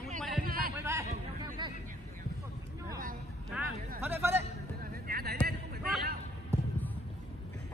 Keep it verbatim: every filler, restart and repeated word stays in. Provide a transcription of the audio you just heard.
Phát đây, phát đây.